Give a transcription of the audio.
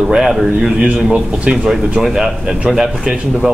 RAD are usually multiple teams, right? The joint application development.